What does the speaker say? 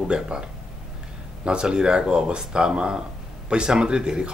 व्यापार नचलिरहेको अवस्थामा पैसा मात्रै धेरै।